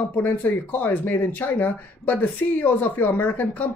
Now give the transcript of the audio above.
Components of your car is made in China, but the CEOs of your American company.